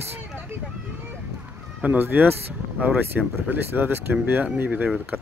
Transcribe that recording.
Buenos días, ahora y siempre. Felicidades quien vea mi video educativo.